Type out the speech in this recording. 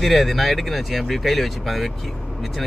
தெரியாது. நான் எடுக்கணும்னு வச்சுக்கேன், இப்படி கையில் வச்சுப்பேன், வச்சு.